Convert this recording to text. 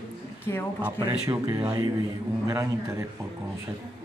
Aprecio que hay un gran interés por conocer.